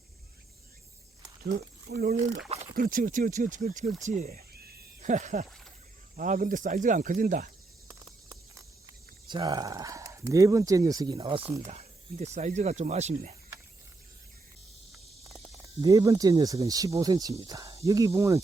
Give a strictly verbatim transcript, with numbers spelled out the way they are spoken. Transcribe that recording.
저, 올라, 올라, 올라. 그렇지, 그렇지, 그렇지, 그렇지, 그렇지, 그렇지. 아, 근데 사이즈가 안 커진다. 자, 네 번째 녀석이 나왔습니다. 근데 사이즈가 좀 아쉽네. 네 번째 녀석은 십오 센티미터입니다. 여기 붕어는.